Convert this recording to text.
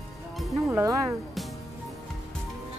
Nông lỡ à.